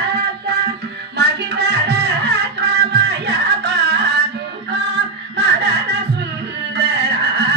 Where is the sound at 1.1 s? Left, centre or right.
Right.